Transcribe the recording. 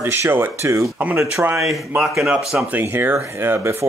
To show it too. I'm going to try mocking up something here before.